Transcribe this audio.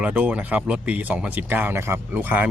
ราโดนะครับรถปี 2019 นะครับ ลูกค้า